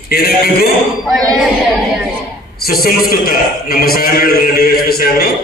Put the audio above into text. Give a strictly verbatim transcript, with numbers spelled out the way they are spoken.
ಏನಾಗ್ಬೇಕು? ಸುಸಂಸ್ಕೃತ. ನಮ್ಮ ಸಾಹೇಬ್ ಹೇಳಿದ್ರು, D S P ಸಾಹೇಬರು.